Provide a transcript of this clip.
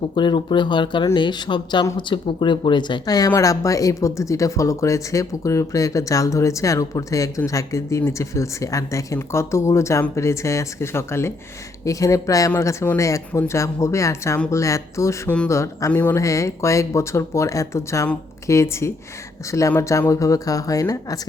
পুকুরের উপরে হওয়ার কারণে সব জাম হচ্ছে পুকুরে পড়ে যায়। তাই আমার আব্বা এই পদ্ধতিটা ফলো করেছে, পুকুরের উপরে একটা জাল ধরেছে আর উপর থেকে একজন ঝাঁকি দিয়ে নিচে ফেলছে। আর দেখেন কতগুলো জাম পেরেছে আজকে সকালে। এখানে প্রায় আমার কাছে মনে হয় ১ মণ জাম হবে। আর জামগুলো এত সুন্দর, আমি মনে হয় কয়েক বছর পর এত জাম খেয়েছি। আসলে আমার জাম ওইভাবে খাওয়া হয় না। আজকে।